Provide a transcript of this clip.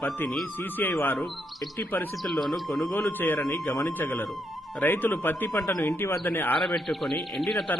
పత్తిని CCI వారు ఎట్టి పరిస్థితుల్లోనూ కొనుగోలు చేయరని గమనించగలరు. రైతులు పత్తి పంటను ఇంటి వద్దనే ఆరబెట్టుకుని ఎండిన.